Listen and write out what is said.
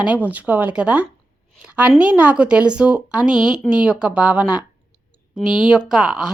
ఉంచుకోవాలి కదా. అన్నీ నాకు తెలుసు అని నీ యొక్క భావన, నీ యొక్క.